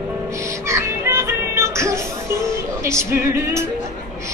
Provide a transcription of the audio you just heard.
I never knew could feel this blue.